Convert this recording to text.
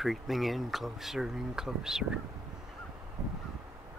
Creeping in closer and closer.